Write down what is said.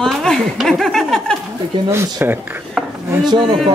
Perché non sono.